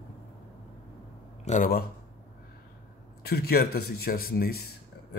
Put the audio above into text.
Merhaba. Türkiye haritası içerisindeyiz.